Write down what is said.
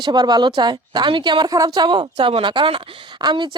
সবার ভালো চায়। তা আমি কি আমার খারাপ চাবো? চাবো না। কারণ আমি।